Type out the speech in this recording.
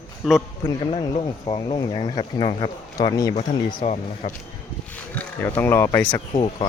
รถเพิ่นกำลังลงของลงหยังนะครับ พี่น้องครับ ตอนนี้บ่ทันได้ซ้อมนะครับ เดี๋ยวต้องรอไปสักครู่ก่อน